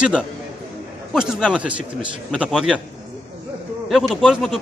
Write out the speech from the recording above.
60. Πώς τις βγάλαν αυτές τις εκτιμήσεις, με τα πόδια; Έχω το πόρισμα του.